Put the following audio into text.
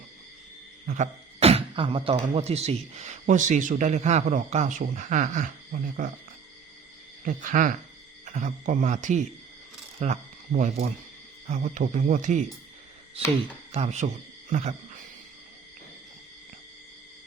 นะครับ มาต่อกันงวดที่4งวด4สูตรได้เลข5พอดอก905อ่ะวันนี้ก็ เลข5นะครับ ก็มาที่ หลักหน่วยบน วัตถุเป็นงวดที่4ตามสูตรนะครับ